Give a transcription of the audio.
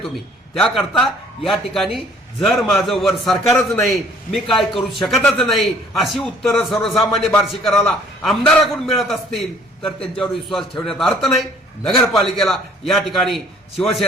तुम्ही. त्याकरता या ठिकाणी जर माझं वर सरकारच नाही, मी काय करू शकतच नाही, अशी उत्तरं सर्वसामान्य बार्शीकराला आमदाराकडून मिळत असतील तर त्यांच्यावर विश्वास ठेवण्यात अर्थ नाही. नगरपालिकेला या ठिकाणी शिवसेना.